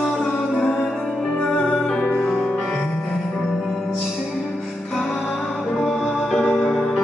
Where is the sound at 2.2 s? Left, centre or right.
Centre.